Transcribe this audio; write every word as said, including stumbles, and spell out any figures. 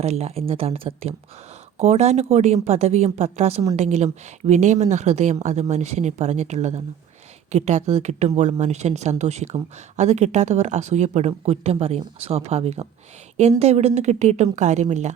എന്നതാണ് സത്യം. കോടാനുകോടിയും പദവിയും പത്രാസുമുണ്ടെങ്കിലും വിനയമെന്ന ഹൃദയം അത് മനുഷ്യന് പറഞ്ഞിട്ടുള്ളതാണ്. കിട്ടാത്തത് കിട്ടുമ്പോൾ മനുഷ്യൻ സന്തോഷിക്കും. അത് കിട്ടാത്തവർ അസൂയപ്പെടും, കുറ്റം പറയും, സ്വാഭാവികം. എന്തെവിടുന്ന് കിട്ടിയിട്ടും കാര്യമില്ല.